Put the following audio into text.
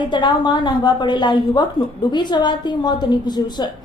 તળાવમાં નાહવા પડેલા યુવકનું ડૂબી જવાથી મોત નીપજ્યું છે.